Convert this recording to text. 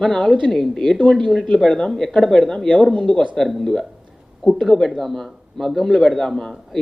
మన ఆలోచన ఏంటి? ఎటువంటి యూనిట్లు పెడదాం, ఎక్కడ పెడదాం, ఎవరు ముందుకు వస్తారు? ముందుగా కుట్టుగా పెడదామా, మగ్గంలో పెడదామా?